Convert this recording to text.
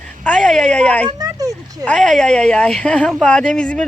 Ay ay ay ay ay. Neredeydi ki? Ay ay ay ay ay. Badem İzmir.